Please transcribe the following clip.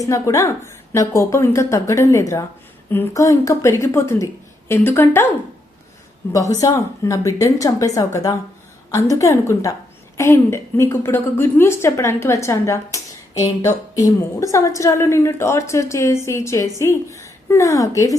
చేసినా కూడా నా కోపం ఇంకా తగ్గడం లేదురా, ఇంకా ఇంకా పెరిగిపోతుంది. ఎందుకంటావు? బహుశా నా బిడ్డని చంపేశావు కదా, అందుకే అనుకుంటా. అండ్ నీకు ఇప్పుడు ఒక గుడ్ న్యూస్ చెప్పడానికి వచ్చానురా. ఏంటో ఈ 3 సంవత్సరాలు నిన్ను టార్చర్ చేసి చేసి నాకే.